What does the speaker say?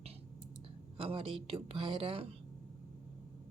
আমার ইউটিউব ভাইরা।